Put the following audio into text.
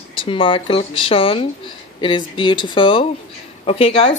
To my collection. It is beautiful. Okay guys.